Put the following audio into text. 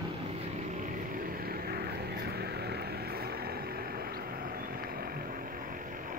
(no speech)